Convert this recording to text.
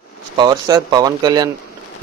Power star Pawan Kalyan.